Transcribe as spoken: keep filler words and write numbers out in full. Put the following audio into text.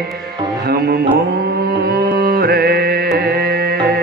हम मोरे।